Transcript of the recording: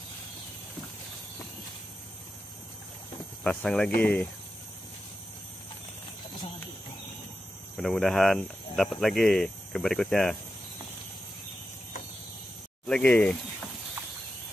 Pasang lagi. Mudah-mudahan dapat lagi ke berikutnya. Lagi.